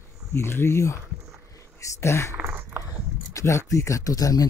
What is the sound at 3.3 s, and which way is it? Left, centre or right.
Speech, left.